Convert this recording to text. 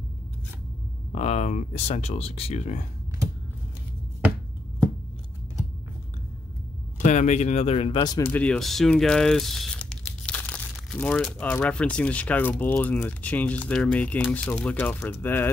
Essentials, excuse me. Plan on making another investment video soon, guys. More referencing the Chicago Bulls and the changes they're making, so look out for that.